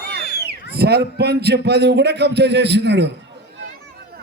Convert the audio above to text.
సర్పంచ్ పదవి కూడా కబ్జా చేసినాడు.